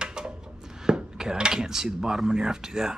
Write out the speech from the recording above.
Okay, I can't see the bottom when you have to do that.